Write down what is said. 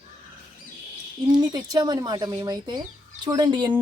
ఇన్ని తెచ్చామన్నమాట మేమైతే. చూడండి.